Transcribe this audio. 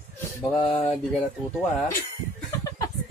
Baka di ka natutuwa, ha?